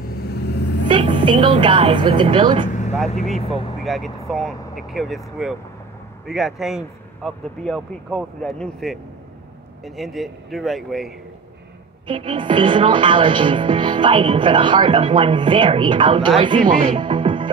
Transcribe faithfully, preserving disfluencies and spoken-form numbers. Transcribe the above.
Six single guys with debilitating Live T V, folks, we gotta get the song to kill this thrill. We gotta change up the B L P code to that new shit and end it the right way. Seasonal allergies, fighting for the heart of one very outdoorsy woman.